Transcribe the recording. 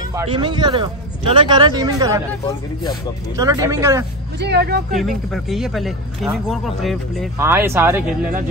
Teeming कर रहे हो? चलो करें, टीमिंग करें, चलो टीमिंग करें। मुझे टीमिंग की है पहले, टीमिंग कौन कौन प्लेयर? हाँ ये सारे खेल लेना।